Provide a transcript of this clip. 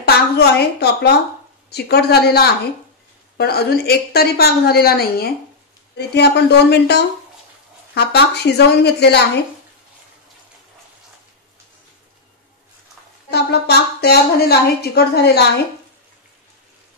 पाक जो आहे तो आपला चिकट झालेला आहे, पण अजून एक तरी पाक झालेला नाहीये. तर इथे आपण 2 मिनिटं हा पाक शिजवून घेतलेला आहे. आता आपला पाक तयार झालेला आहे, चिकट झालेला आहे.